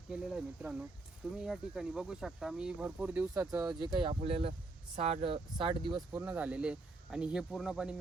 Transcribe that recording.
केलेलं आहे मित्रांनो. तुम्ही या ठिकाणी बघू शकता, मी भरपूर दिवसाचं जे काही आपल्याला 60 दिवस पूर्ण झालेले आणि हे पूर्णपणे.